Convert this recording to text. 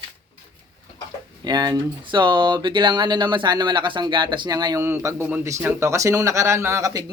Yan. So, biglang ano naman, sana malakas ang gatas niya ngayong pagbubuntis niyang to. Kasi nung nakaraan mga kapig